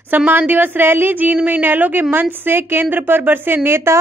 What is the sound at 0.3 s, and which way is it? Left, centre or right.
A woman's voice, right.